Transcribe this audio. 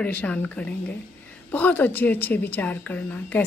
परेशान करेंगे। बहुत अच्छे अच्छे विचार करना। कैसे।